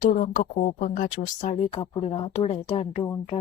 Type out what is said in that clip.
వంక కోపంగా చూస్తాడు. ఇక అప్పుడు రాథోడ్ అయితే అంటూ ఉంటాడు.